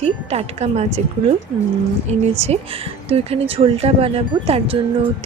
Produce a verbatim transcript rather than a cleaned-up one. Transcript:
টাটকা মাছ এগুলো এনেছে। তো এখানে ঝোলটা বানাবো, তার জন্য।